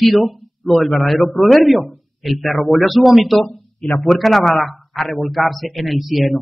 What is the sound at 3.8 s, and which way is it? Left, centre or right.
Speech, centre.